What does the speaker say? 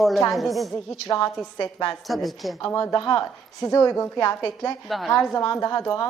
Kendinizi hiç rahat hissetmezsiniz. Tabii ki. Ama daha size uygun kıyafetle her zaman daha doğal.